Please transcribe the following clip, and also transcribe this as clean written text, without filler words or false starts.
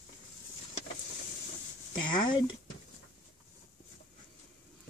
Dad?